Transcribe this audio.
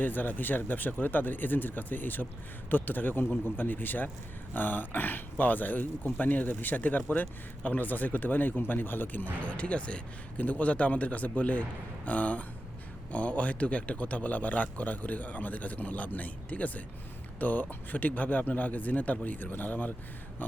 যারা ভিসার ব্যবসা করে তাদের এজেন্সির কাছে এইসব তথ্য থাকে, কোন কোন কোম্পানির ভিসা পাওয়া যায়। ওই কোম্পানির ভিসা দেখার পরে আপনারা যাচাই করতে পারেন এই কোম্পানি ভালো কি মন্দ, ঠিক আছে। কিন্তু অযথা আমাদের কাছে বলে অহেতুক একটা কথা বলা বা রাগ করা করে আমাদের কাছে কোনো লাভ নাই, ঠিক আছে। তো সঠিকভাবে আপনারা আগে জেনে তারপর করবেন। আর আমার